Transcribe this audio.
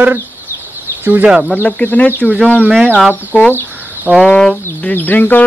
चूजा, मतलब कितने चूजों में आपको ड्रिंकर।